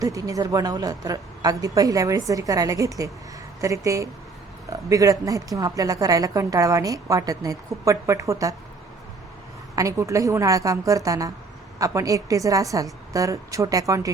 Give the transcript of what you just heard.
पद्धतीने जर बनवलं तर अगदी पहिल्या वेळेस जरी करायला घेतले तरी ते बिघडत नाहीत किंवा आपल्याला करायला कंटाळवाणे वाटत नाहीत, खूप पटपट होतात. आणि कुठलंही उन्हाळा काम करताना आपण एकटे जर असाल तर छोट्या क्वांटिटी.